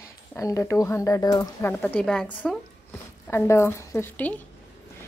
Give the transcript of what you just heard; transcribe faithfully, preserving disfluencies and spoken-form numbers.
And two hundred Ganapati bags and fifty.